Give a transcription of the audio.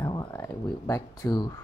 Now I will back to.